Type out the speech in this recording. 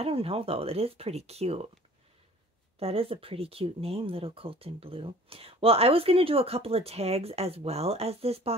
I don't know, though. That is pretty cute. That is a pretty cute name, Little Colton Blue. Well, I was going to do a couple of tags as well as this box.